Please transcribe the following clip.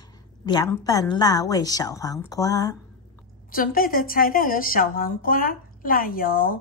凉拌辣味小黄瓜。准备的材料有小黄瓜、辣油。